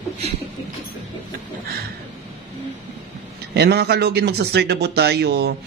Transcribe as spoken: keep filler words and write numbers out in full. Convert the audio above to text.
Ayan mga kalugit, magsa-start na po tayo.